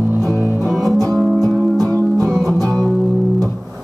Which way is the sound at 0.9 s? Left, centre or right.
Right.